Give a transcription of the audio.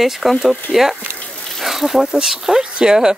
Deze kant op, ja. Oh, wat een schatje.